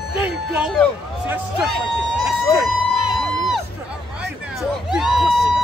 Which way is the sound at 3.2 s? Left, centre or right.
Centre.